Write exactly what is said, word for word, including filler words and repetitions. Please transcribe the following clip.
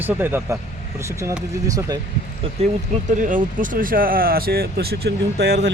दिसत आहेत आता प्रशिक्षणार्थी जे दिसत आहेत, तर ते उत्कृष्ट उत्कृष्ट असे प्रशिक्षण घेऊन तयार झाले.